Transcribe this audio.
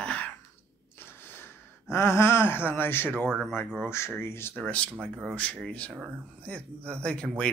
Then I should order my groceries, the rest of my groceries, or they can wait.